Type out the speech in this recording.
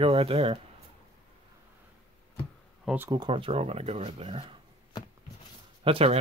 Go right there. Old school cards are all going to go right there. That's how.